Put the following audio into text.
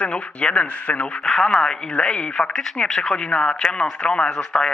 Jeden z synów Hana i Lei faktycznie przechodzi na ciemną stronę, zostaje